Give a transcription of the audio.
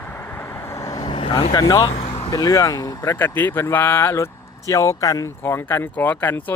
ถามกันเนาะเป็นเรื่องปกติเพิ่นว่ารถเจียวกันของกันก่อกันซ